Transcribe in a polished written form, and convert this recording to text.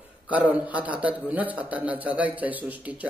कारण हात हातात घेऊनच हातांना जगायचं आहे सृष्टीच्या.